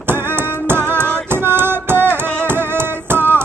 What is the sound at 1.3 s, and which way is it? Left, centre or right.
Music, right.